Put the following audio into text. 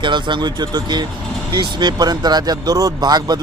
करायला सांगू इच्छितो की 30 मे पर्यंत राज्यात दररोज भाग बदल.